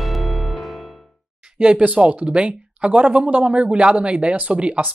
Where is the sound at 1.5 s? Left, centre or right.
Right.